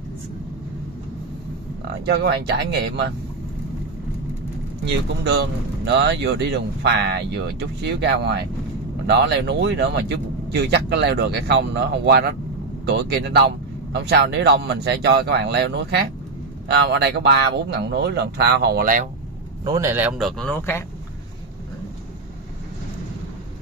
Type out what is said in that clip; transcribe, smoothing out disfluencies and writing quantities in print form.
Đó, cho các bạn trải nghiệm mà nhiều cung đường nữa, vừa đi đường phà vừa chút xíu ra ngoài đó leo núi nữa mà chưa chắc có leo được hay không nữa. Hôm qua nó cửa kia nó đông, không sao, nếu đông mình sẽ cho các bạn leo núi khác. Ở đây có 3-4 ngọn núi lần sau hồ mà leo núi này leo không được, núi khác.